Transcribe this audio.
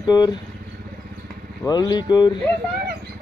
28.